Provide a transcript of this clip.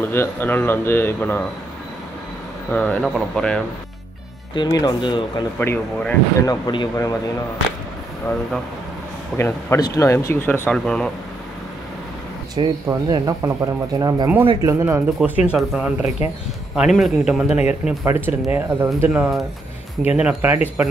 அதனால் நான் வந்து இப்போ நான் என்ன பண்ண போகிறேன், திரும்பி நான் வந்து உட்காந்து படிக்க போகிறேன். என்ன படிக்க போகிறேன் பார்த்தீங்கன்னா அதுதான். ஓகே, நான் படிச்சுட்டு நான் எம்சிக்யூஸ் வேறு சால்வ் பண்ணணும். சரி, இப்போ வந்து என்ன பண்ண போகிறேன்னு பார்த்தீங்கன்னா, மெமோநெட்டில் வந்து நான் வந்து கொஸ்டின் சால்வ் பண்ணலான்னு இருக்கேன். அனிமல் கிங்டம் வந்து நான் ஏற்கனவே படிச்சிருந்தேன். அதை வந்து நான் இங்கே வந்து நான் ப்ராக்டிஸ் பண்ண.